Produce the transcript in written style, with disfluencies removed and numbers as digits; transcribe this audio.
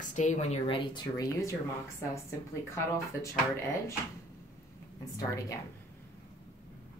Next day, when you're ready to reuse your Moxa, simply cut off the charred edge and start again.